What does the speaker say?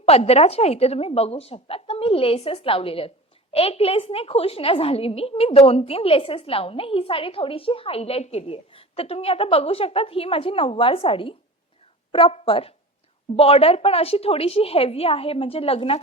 पदराच्या इथे तुम्ही बघू शकता, तर मी लेसेस लावलेले आहेत. एक लेसने खुश नाही झाली मी, मी दोन तीन लेसेस लावून ही साडी थोडीशी हायलाईट केली आहे. तर तुम्ही आता बघू शकता, ही माझी नऊवार साडी प्रॉपर बॉर्डर पण अशी थोडीशी हेवी आहे, म्हणजे लग्न.